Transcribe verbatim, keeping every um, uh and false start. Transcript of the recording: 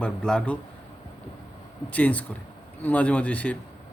ব্লাডও change করে মাঝে মাঝে সে।